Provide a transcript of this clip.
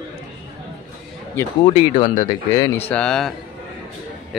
இங்கே கூட்டிக்கிட்டு வந்ததுக்கு நிஷா.